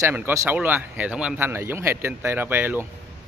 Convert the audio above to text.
Xe mình có 6 loa, hệ thống âm thanh là giống hệt trên TRV luôn.